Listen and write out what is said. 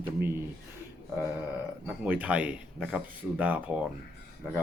จะมี นักมวยไทยนะครับสุดาพรนะครับ